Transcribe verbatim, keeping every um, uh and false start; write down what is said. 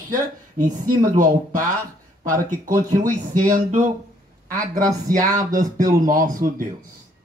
Em cima do altar, para que continue sendo agraciadas pelo nosso Deus.